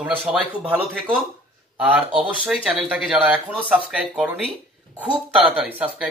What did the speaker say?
তোমরা সবাই খুব ভালো থেকো, আর অবশ্যই চ্যানেলটাকে যারা এখনো সাবস্ক্রাইব করোনি খুব তাড়াতাড়ি সাবস্ক্রাইব।